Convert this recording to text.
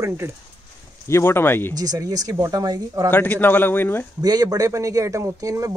Printed. ये bottom आएगी। जी sir, ये इसकी बॉटम आएगी। और कट कितना होगा लगभग इनमें? भैया ये बड़े पन्ने की आइटम होती है, इनमें।